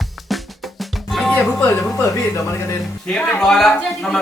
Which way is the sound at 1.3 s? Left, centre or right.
Left.